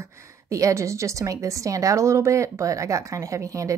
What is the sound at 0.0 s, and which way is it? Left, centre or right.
A woman's voice, right.